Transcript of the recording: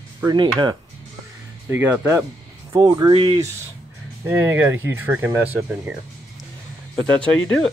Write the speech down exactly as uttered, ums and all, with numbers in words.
Pretty neat, huh? You got that full grease, and you got a huge freaking mess up in here. But that's how you do it.